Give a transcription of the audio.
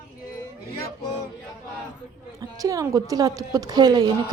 Actually ನಂಗೆ ಗೊತ್ತಿಲ್ಲ ತುಪ್ಪದ ಕೈಯೆಲ್ಲ ಏನಕ್ಕೆ.